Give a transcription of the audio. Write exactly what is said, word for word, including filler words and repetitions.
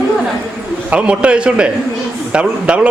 അവൻ മുട്ട കഴിച്ചോണ്ടേ double double.